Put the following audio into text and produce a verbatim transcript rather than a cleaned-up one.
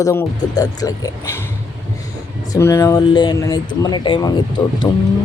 ಹೋಗ್ತಿದ್ದೆ ಹತ್ಲಿಕ್ಕೆ. ಸುಮ್ಮನೆ ನಾವಲ್ಲಿ ನನಗೆ ತುಂಬಾ ಟೈಮ್ ಆಗಿತ್ತು ತುಂಬ.